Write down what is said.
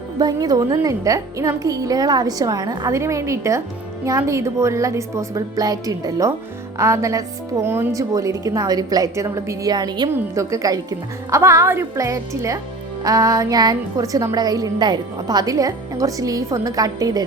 ഭംഗി തോന്നുന്നുണ്ട്. ഇനി നമുക്ക് ഇലകൾ ആവശ്യമാണ്. അതിന് വേണ്ടിയിട്ട് ഞാൻ ഇതുപോലുള്ള ഡിസ്പോസിബിൾ പ്ലേറ്റ് ഉണ്ടല്ലോ, നല്ല സ്പോഞ്ച് പോലെ ഇരിക്കുന്ന ആ ഒരു പ്ലേറ്റ്, നമ്മൾ ബിരിയാണിയും ഇതൊക്കെ കഴിക്കുന്ന. അപ്പോൾ ആ ഒരു പ്ലേറ്റിൽ ഞാൻ കുറച്ച് നമ്മുടെ കയ്യിലുണ്ടായിരുന്നു. അപ്പോൾ അതിൽ ഞാൻ കുറച്ച് ലീഫ് ഒന്ന് കട്ട്.